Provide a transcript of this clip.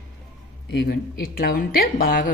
ఇదిగోండి ఇట్లా ఉంటే బాగా.